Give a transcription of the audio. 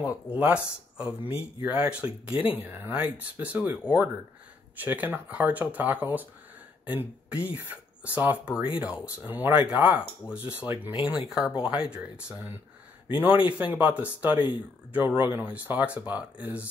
Less of meat you're actually getting in. And I specifically ordered chicken hardshell tacos and beef soft burritos. And what I got was just like mainly carbohydrates. And if you know anything about the study Joe Rogan always talks about, is